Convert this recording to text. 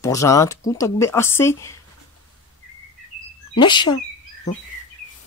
Pořádku, tak by asi nešel. No.